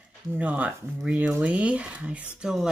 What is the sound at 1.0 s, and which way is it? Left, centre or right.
Speech, centre.